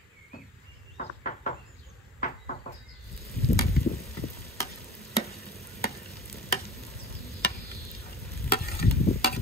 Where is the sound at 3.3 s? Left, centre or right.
Left.